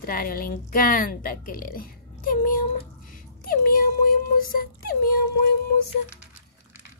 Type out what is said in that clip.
Contrario, le encanta que le dé. Te mi amo, te mi amo, hermosa, te mi amo, hermosa.